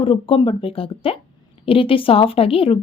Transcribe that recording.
ರುಬ್ಕೊಂಡ್ಬಿಡ್ಬೇಕಾಗುತ್ತೆ. ಈ ರೀತಿ ಸಾಫ್ಟಾಗಿ.